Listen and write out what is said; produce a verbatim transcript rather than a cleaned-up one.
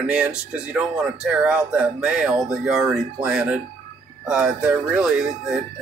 An inch, because you don't want to tear out that male that you already planted. Uh, they're really, it,